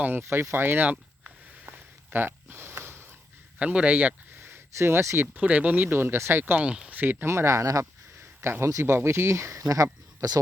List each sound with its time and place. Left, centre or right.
0.1 s speech: right
1.6 s a sound: right
3.6 s speech: right
4.4 s a sound: right
5.2 s speech: right
6.6 s speech: centre
7.0 s speech: right
7.3 s speech: right
8.2 s a sound: right
8.8 s speech: right